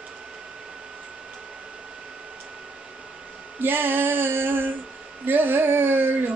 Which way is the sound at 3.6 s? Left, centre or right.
Right.